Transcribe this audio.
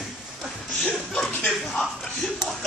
Che va?